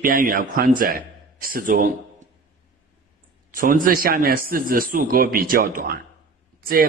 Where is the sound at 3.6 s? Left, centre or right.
Right.